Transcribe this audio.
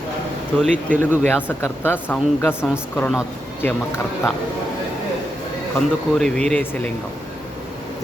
తొలి తెలుగు వ్యాసకర్త, సంఘ సంస్కరణోద్యమకర్త కందుకూరి వీరేశలింగం.